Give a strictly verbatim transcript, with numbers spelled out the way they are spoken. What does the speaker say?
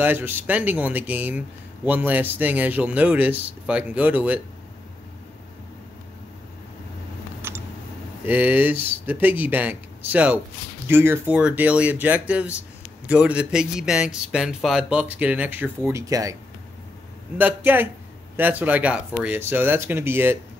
Guys are spending on the game. One last thing, as you'll notice, if I can go to it, is the piggy bank. So, do your four daily objectives, go to the piggy bank, spend five bucks, get an extra forty K. Okay, that's what I got for you. So that's gonna be it.